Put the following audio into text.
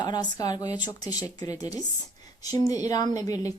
Aras Kargo'ya çok teşekkür ederiz. Şimdi İrem'le birlikte.